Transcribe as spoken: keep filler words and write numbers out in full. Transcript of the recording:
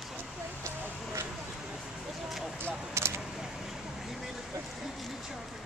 He made it. He, he.